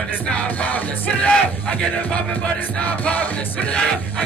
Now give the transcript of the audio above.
It's not poppin'. Put it up. I get it poppin', but it's not poppin'. Put it up. I